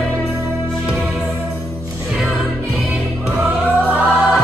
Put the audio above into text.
Shoot me.